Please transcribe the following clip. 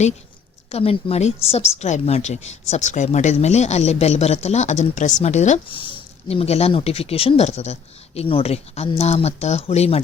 Comment ಮಾಡಿ, subscribe ಮಾಡಿರಿ. Subscribe ಮಾಡಿದ ಮೇಲೆ ಅಲ್ಲೇ ಬೆಲ್ ಬರುತ್ತಲ್ಲ, ಅದನ್ನು ಪ್ರೆಸ್ ಮಾಡಿದ್ರೆ ನಿಮಗೆಲ್ಲ ನೋಟಿಫಿಕೇಷನ್ ಬರ್ತದೆ. ಈಗ ನೋಡಿರಿ, ಅನ್ನ ಮತ್ತು ಹುಳಿ ಮಾಡಿ.